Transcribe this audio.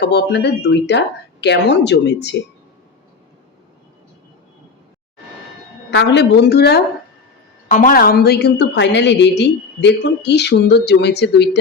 দেখাবো আপনাদের দইটা কেমন জমেছে। তাহলে বন্ধুরা, আমার আম দই কিন্তু ফাইনালি রেডি। দেখুন কি সুন্দর জমেছে দইটা।